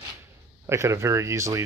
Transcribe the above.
I could have very easily